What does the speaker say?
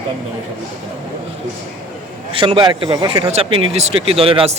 আমি নমিনেশন করতে না। শানু ভাই, আরেকটা ব্যাপার, সেটা হচ্ছে আপনি নির্দিষ্ট একটি দলের রাজনীতি।